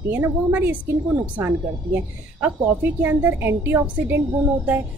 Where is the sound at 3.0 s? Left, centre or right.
Right.